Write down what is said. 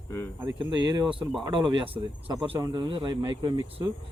అది కింద ఏరియా వస్తుంది, బాగా డెవలప్ చేస్తుంది. Supper 70 micro mix.